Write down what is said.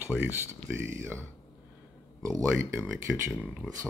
Replaced the light in the kitchen with